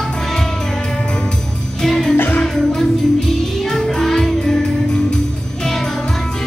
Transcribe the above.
Player. Jennifer wants to be a writer. Kayla wants to.